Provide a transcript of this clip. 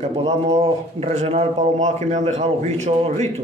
Que podamos rellenar el palomar que me han dejado los bichos listos.